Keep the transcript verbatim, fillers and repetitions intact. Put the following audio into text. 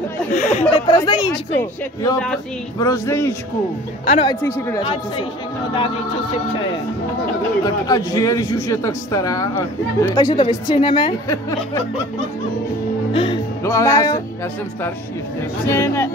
To je pro Zdeníčku. Všechno Jo, daří. Pro Zdeníčku. Ano, ať se jí všechno daří. Ať se jí všechno daří, co si přeje. Tak ať žije, když už je tak stará. A... Takže to vystřihneme. No ale já jsem, já jsem starší ještě. Ne, ne.